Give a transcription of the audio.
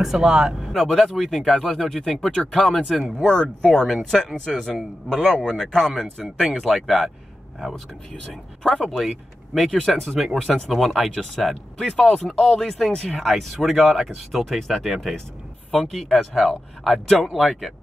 A lot. No, but that's what we think, guys. Let us know what you think. Put your comments in word form and sentences and below in the comments and things like that. That was confusing. Preferably, make your sentences make more sense than the one I just said. Please follow us on all these things. I swear to God, I can still taste that damn taste. Funky as hell. I don't like it.